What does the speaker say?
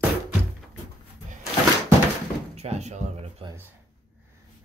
Trash all over the place.